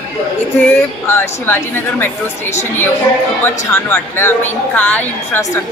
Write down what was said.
इथे Shivajinagar metro station येऊन खूपच छान वाटलं. I mean, काय इन्फ्रास्ट्रक्चर.